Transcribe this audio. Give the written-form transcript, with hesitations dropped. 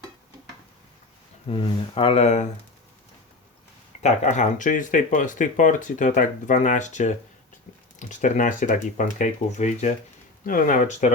Ale tak, aha, czyli z tych porcji to tak 12, 14 takich pancake'ów wyjdzie. No nawet 4.